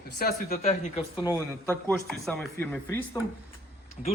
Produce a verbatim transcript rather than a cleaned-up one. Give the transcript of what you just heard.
Вся світотехніка встановлена також цієї самої фірми Фрістом.